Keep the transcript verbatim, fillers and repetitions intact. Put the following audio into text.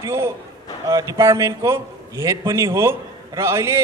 त्यो डिपार्टमेन्टको हेड पनि हो र अहिले।